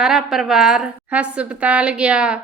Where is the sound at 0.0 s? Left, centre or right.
Centre.